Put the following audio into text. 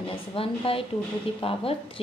Minus 1 by 2 to the power 3.